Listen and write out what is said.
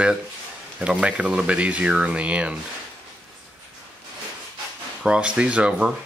It'll make it a little bit easier in the end. Cross these over.